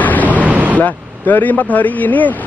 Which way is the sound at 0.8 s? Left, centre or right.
Left.